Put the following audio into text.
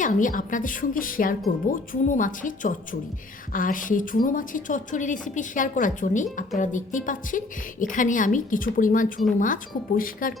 আমি আপনাদের সঙ্গে শেয়ার করব চুনো মাছের চচ্চড়ি। আর সেই চুনো মাছের চচ্চড়ি রেসিপি শেয়ার করার জন্যেই আপনারা দেখতেই পাচ্ছেন এখানে আমি কিছু পরিমাণ চুনো মাছ খুব পরিষ্কার